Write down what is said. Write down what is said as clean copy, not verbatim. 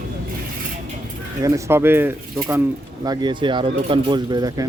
এখানে সবে দোকান লাগিয়েছে, আরও দোকান বসবে। দেখেন।